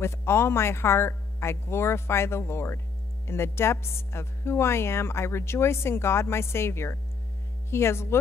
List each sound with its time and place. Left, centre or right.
0.0 s speech: left